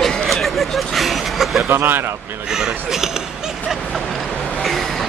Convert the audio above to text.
Ja ta naerab millegipärast.